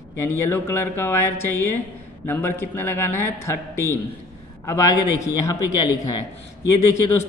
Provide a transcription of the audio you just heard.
यानी yellow colour का wire चाहिए। नंबर कितना लगाना है, 13। अब आगे देखिए यहाँ पे क्या लिखा है, ये देखिए दोस्तों।